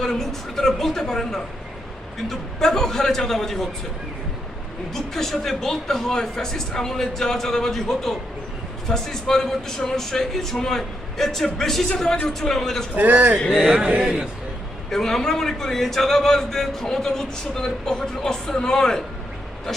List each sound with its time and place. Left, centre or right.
0.0 s a woman's voice: centre
5.1 s a man's voice: centre
13.0 s a man's voice: right
14.8 s a man's voice: centre